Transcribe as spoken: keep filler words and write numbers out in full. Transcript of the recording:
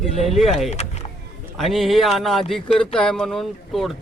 दिलेली आहे आणि ही अनधिकृत आहे म्हणून तोड.